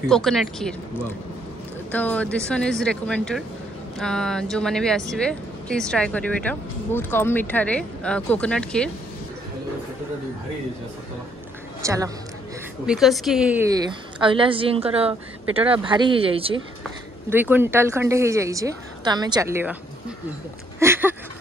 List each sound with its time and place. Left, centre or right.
0.1 s speech: centre
11.8 s a woman's voice: centre
17.3 s a woman's voice: centre
20.8 s a sound: centre